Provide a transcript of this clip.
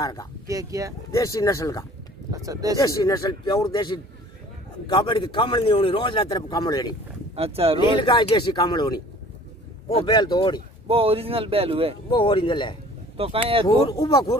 का। क्या क्या? देसी नस्ल का। अच्छा, देसी। देसी नस्ल, प्योर देसी। गाबड़ की कामड़ नहीं होनी, रोज रा तरफ कामड़ होनी। अच्छा, रोज। नील गाय जैसी कामड़ होनी। वो बैल तो ओड़ी। वो ओरिजिनल बैल हुए। वो ओरिजिनल है। तो काई है? खूर, ऊबा खूर।